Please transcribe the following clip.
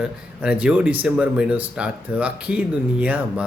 અને જેવો ડિસેમ્બર મહિનો સ્ટાર્ટ થયો, આખી દુનિયામાં.